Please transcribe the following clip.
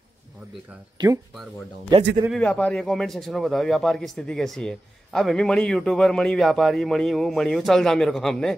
बहुत बेकार। क्यों? व्यापार बहुत डाउन। यार जितने भी व्यापारी है कमेंट सेक्शन में बताओ व्यापार की स्थिति कैसी है। अब हमें मणि यूट्यूबर, मणि व्यापारी, मणि हूँ, मणि हूँ, चल जा मेरे को हमने।